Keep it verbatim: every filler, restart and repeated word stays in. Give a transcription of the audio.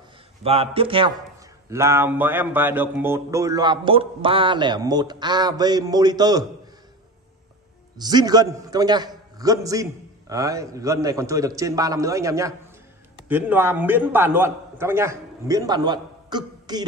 Và tiếp theo là mà em về được một đôi loa Bose ba không một a vê monitor zin gân các bác nhá, gân zin. Đấy, gân này còn chơi được trên ba năm nữa anh em nhá. Tuyến loa miễn bàn luận các bác nhá, miễn bàn luận, cực kỳ.